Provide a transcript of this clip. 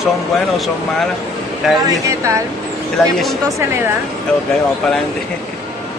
Son buenas o son malas. A ver qué tal, qué punto se le da. Ok, vamos para adelante.